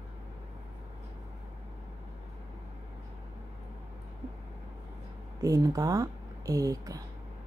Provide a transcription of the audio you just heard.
3 का 1।